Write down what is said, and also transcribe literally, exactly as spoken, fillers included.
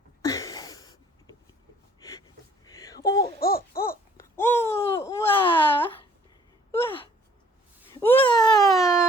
오, 오, 오, 오, 우와. 우와. 우와.